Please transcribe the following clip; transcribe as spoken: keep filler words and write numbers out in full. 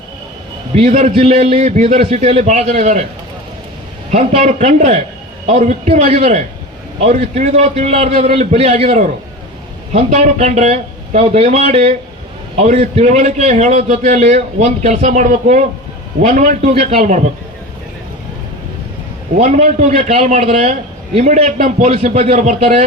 ಬೀದರ್ ಜಿಲ್ಲೆಯಲ್ಲಿ, ಬೀದರ್ ಸಿಟಿಯಲ್ಲಿ ಬಹಳ ಜನ ಇದ್ದಾರೆ. ಅಂಥವ್ರು ಕಂಡ್ರೆ, ಅವ್ರು ವಿಕ್ಟಿಮ್ ಆಗಿದ್ದಾರೆ, ಅವ್ರಿಗೆ ತಿಳಿದೋ ತಿಳಿಲಾರ್ದೆ ಅದರಲ್ಲಿ ಬಲಿ ಆಗಿದ್ದಾರೆ ಅವರು. ಅಂಥವ್ರು ಕಂಡ್ರೆ ತಾವು ದಯಮಾಡಿ ಅವರಿಗೆ ತಿಳುವಳಿಕೆ ಹೇಳೋ ಜೊತೆಯಲ್ಲಿ ಒಂದು ಕೆಲಸ ಮಾಡಬೇಕು, ಒನ್ ಒನ್ ಟೂಗೆ ಕಾಲ್ ಮಾಡಬೇಕು. ಒನ್ ಒನ್ ಟೂಗೆ ಕಾಲ್ ಮಾಡಿದ್ರೆ ಇಮಿಡಿಯೇಟ್ ನಮ್ಮ ಪೊಲೀಸ್ ಸಿಬ್ಬಂದಿಯವರು ಬರ್ತಾರೆ.